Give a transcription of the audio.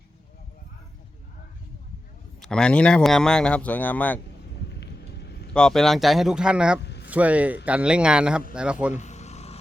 ประมาณนี้นะครับผมงามมากนะครับ สวยงามมาก ก็เป็นกำลังใจให้ทุกท่านนะครับ ช่วยกันเร่งงานนะครับ แต่ละคน